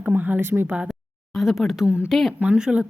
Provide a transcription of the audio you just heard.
మహాలక్ష్మి బాధపడుతూ ఉంటే మనుషుల.